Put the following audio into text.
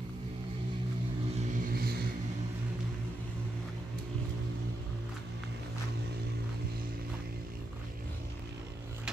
(no speech)